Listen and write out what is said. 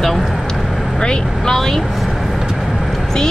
So, right, Molly? See?